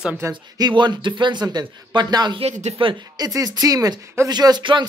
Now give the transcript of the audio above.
Sometimes he won't defend sometimes, but now he had to defend. It's his teammate. He has to show a strong.